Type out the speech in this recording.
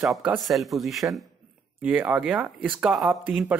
आपका cell position ये आ गया। इसका आप 3%